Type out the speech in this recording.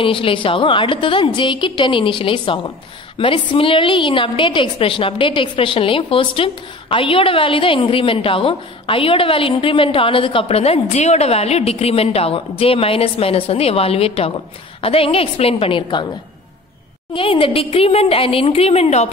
Initialise ஆகும். அடுத்ததான் ஜேக்கு 10 initialise ஆகும். அது மாதிரி similarly in update expression, update எக்ஸ்பிரஷன்லையும் first ஐயோட வேல்யூ தான் இன்க்ரிமெண்ட் ஆகும். ஐயோட வேல்யூ இன்க்ரிமெண்ட் ஆனதுக்கு அப்புறம் தான் ஜேயோட வேல்யூ டிக்ரிமெண்ட் ஆகும். J minus minus வந்து எவாலுவேட் ஆகும். அதான் இங்க எக்ஸ்பிளைன் பண்ணியிருக்காங்க. இங்க இந்த decrement and increment.